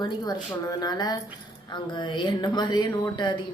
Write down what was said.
மணிக்கு வர சொன்னதுனால அங்கே என்ன மாதிரியே நோட்டு அதிகம்.